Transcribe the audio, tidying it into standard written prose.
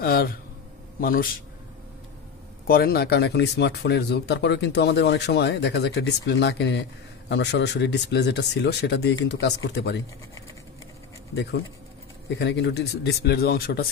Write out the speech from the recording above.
আর মানুষ করেন না, কারণ এখন স্মার্টফোনের যুগ। তারপরেও কিন্তু আমাদের অনেক সময় দেখা যায় একটা ডিসপ্লে না কিনে আমরা সরাসরি ডিসপ্লে যেটা ছিল সেটা দিয়ে কিন্তু কাজ করতে পারি। দেখুন এখানে কিন্তু ডিসপ্লের যে অংশটা